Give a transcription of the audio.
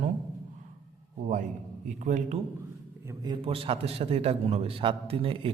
Y equal to, এরপর 7-এর সাথে এটা গুণ হবে, 7 3-এ।